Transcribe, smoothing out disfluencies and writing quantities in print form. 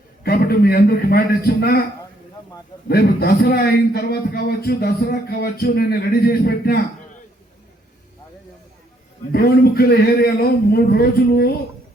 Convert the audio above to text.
కాబట్టి మీ అందరికి మాట ఇస్తున్నా, రేపు దసరా అయిన తర్వాత కావచ్చు, దసరా కావచ్చు, నేను రెడీ చేసి పెట్టినా డోన్ముక్కల ఏరియాలో 3 రోజులు.